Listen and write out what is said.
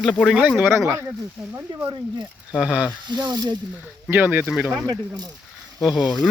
போடுவீங்களா? இங்கே வராங்களா? மார்க்கெட்டுக்கு சார் வண்டி வரும் இங்கே. ஆஹா. இங்கே வந்து ஏற்றி போயிடுவாங்க. இங்கே வந்து ஏற்றி போயிடுவாங்க. கோயம்பேட்டுக்கு தான் போகும். ஓஹோ.